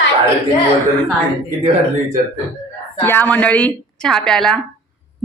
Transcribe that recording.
3:30 बोलतो, किती वाजले विचारते. या मंडळी, चहा प्यायला.